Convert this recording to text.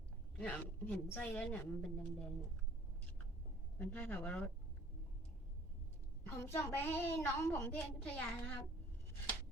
เนี่ยเห็นไส้แล้วเนี่ยมันเป็นแดงๆเนี่ย เป็นไส้สับปะรด ผมส่งไปให้น้องผมที่อยุธยานะครับ